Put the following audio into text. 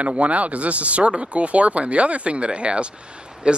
Of won out because this is sort of a cool floor plan. The other thing that it has is